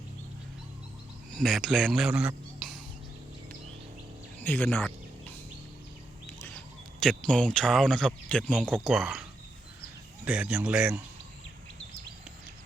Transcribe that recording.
แดดแรงแล้วนะครับ นี่ขนาด7 โมงเช้านะครับ7 โมงกว่าๆแดดอย่างแรง